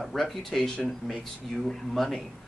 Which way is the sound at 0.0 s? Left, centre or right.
Centre.